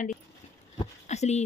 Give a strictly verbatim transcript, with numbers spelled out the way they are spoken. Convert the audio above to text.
అసలు ఈ.